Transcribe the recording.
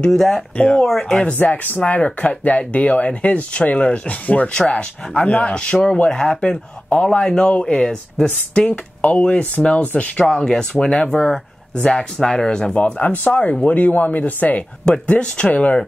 Do that, or if Zack Snyder cut that deal and his trailers were trash. I'm not sure what happened. All I know is the stink always smells the strongest whenever Zack Snyder is involved. I'm sorry, what do you want me to say? But this trailer